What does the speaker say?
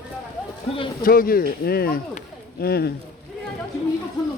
저기, 예. 예. 지금 이거.